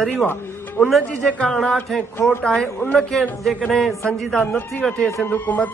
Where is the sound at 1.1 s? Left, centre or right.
Left.